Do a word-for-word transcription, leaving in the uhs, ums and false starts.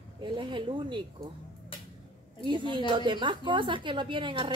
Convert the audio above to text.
Él es el único. Y si las demás cosas que lo vienen a